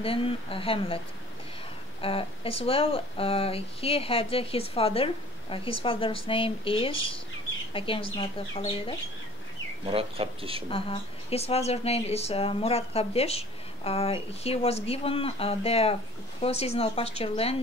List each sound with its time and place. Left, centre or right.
0.0 s speech: left
9.8 s speech: right
10.7 s speech: left